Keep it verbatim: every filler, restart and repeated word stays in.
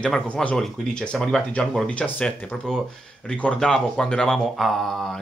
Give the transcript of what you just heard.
Gianmarco Fumasoli, in cui dice: siamo arrivati già al numero diciassette, proprio ricordavo quando eravamo a,